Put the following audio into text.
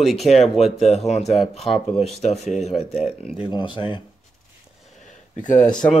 Really care what the whole entire popular stuff is like that. You know what I'm saying? Because some